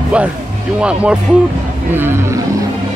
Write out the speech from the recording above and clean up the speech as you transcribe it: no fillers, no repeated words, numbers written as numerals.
But you want more food?